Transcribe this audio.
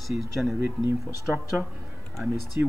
Says generate name for structure. I may still